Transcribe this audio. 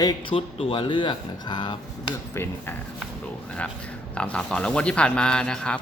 เลขชุดตัวเลือกนะครับ เลือกเป็นลองดูนะครับ332แล้วงวดที่ผ่านมานะครับ